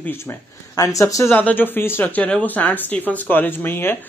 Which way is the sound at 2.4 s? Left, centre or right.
Left.